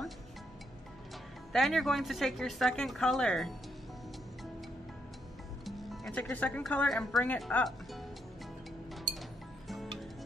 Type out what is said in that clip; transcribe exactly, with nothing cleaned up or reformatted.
Then you're going to take your second color. You're gonna take your second color and bring it up.